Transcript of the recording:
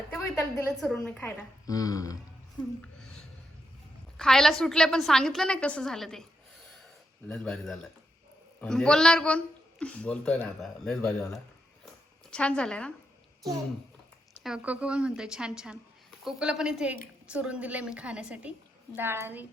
ते बघ, त्याला दिलं चुरून मी खायला. खायला सुटले, पण सांगितलं नाही कसं झालं ते. लयच भारी झालं. म्हणजे बोलणार कोण? बोलतोय ना आता, लयच भारी झाला. छान झालंय ना? हे बघ, कोको पण म्हणतोय छान छान. कोकोला पण इथे एक चुरून दिलंय मी खाण्यासाठी डाळ आणि.